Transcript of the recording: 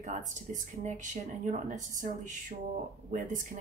Regards to this connection, and you're not necessarily sure where this connection